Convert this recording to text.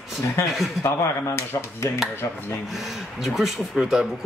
Temporairement, là, je reviens, là, je reviens. Du coup, je trouve que t'as beaucoup.